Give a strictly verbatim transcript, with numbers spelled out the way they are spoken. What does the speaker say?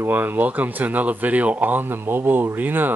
Everyone, welcome to another video on the Mobile Arena.